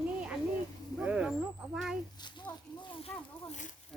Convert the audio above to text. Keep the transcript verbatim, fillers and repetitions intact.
นี่อันนี้ลูกลงลูกเอาไว้ ลูกกินลูกยังข้ามลูกคนนี้